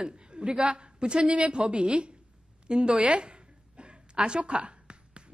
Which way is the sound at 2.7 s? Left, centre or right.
Right.